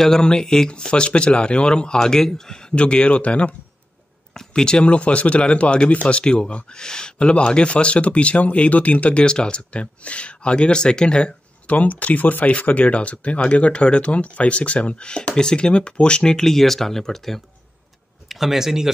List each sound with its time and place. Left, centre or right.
0.0 s speech: centre
2.7 s speech: left
4.3 s speech: centre
11.7 s speech: left; by 17.4 s centre
18.3 s speech: centre